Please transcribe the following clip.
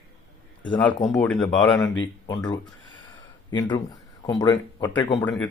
இதனால் கொம்பு ஒடிந்த பாலாநந்தி ஒன்று இன்றும் ஒற்றை கொம்புடன்